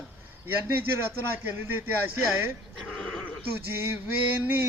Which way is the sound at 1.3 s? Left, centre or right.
Right.